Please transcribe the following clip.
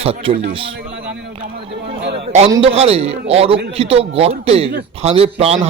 47। অন্ধকারে অরক্ষিত গর্তের ফাঁদে প্রাণ।